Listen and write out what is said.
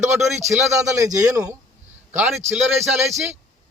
అటువంటి చిల్లర దాంతాలు నేను చేయను, కానీ చిల్లరేషాలు వేసి.